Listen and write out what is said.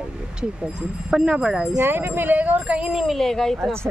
ठीक है जी, पन्ना बड़ा है। यहीं भी मिलेगा और कहीं नहीं मिलेगा इतना। अच्छा।